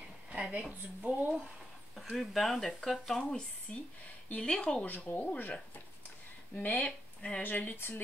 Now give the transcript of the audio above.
Avec du beau ruban de coton ici. Il est rouge-rouge, mais je l'utilise.